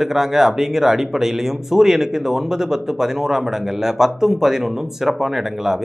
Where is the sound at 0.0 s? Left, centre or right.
Centre.